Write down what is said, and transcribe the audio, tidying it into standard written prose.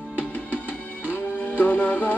떠나가.